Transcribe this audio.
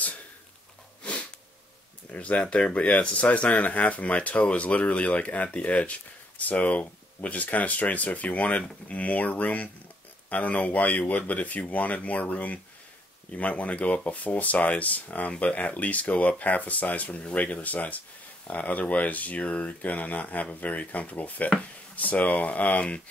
There's that there, but yeah, it's a size 9.5, and my toe is literally like at the edge, so which is kind of strange. So if you wanted more room, I don't know why you would, but if you wanted more room, you might want to go up a full size, but at least go up half a size from your regular size. Otherwise, you're gonna not have a very comfortable fit. So.